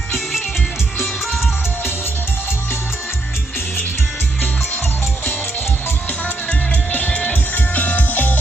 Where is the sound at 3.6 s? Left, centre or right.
Left.